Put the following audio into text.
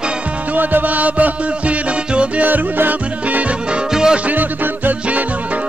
تۆ دەبا بە من سیلم، تۆ مێرولا من فیلم، تۆ شریت من تەجیلم.